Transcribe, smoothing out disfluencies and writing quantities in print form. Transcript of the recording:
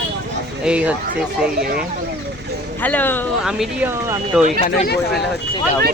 এই হচ্ছে সেই এ। হ্যালো, আমি রিও। আমি তো এখানে বইমেলা হচ্ছে, যাবো।